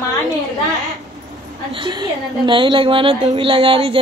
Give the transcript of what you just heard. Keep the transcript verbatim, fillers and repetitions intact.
नहीं लगवाना तो भी लगा रही।